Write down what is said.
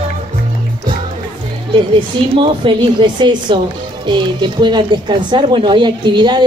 Les decimos feliz receso, que puedan descansar. Bueno, hay actividades.